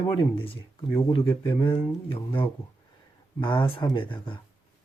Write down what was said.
빼버리면 되지. 그럼 요거 두 개 빼면 0 나오고 마 3에다가.